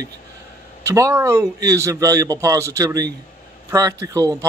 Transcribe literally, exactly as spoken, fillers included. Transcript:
Tomorrow is Invaluable Positivity, Practical and